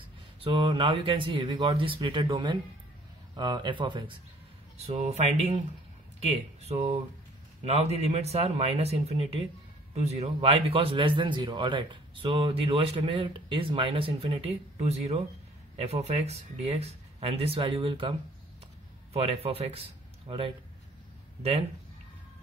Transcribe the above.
So now you can see we got the splitted domain f of x. So finding k, so now the limits are minus infinity to 0. Why? Because less than 0. Alright, so the lowest limit is minus infinity to 0 f of x dx, and this value will come for f of x. Alright, then